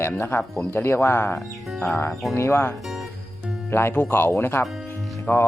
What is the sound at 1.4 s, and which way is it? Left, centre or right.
Speech, centre.